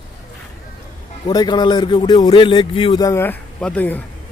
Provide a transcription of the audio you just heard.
கொடைக்கானலில் இருக்கக்கூடிய ஒரே லேக் வியூ தாங்க, பார்த்துங்க.